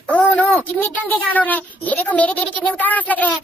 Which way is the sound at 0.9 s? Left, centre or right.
Left.